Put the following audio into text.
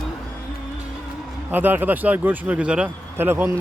Hadi arkadaşlar, görüşmek üzere. Telefon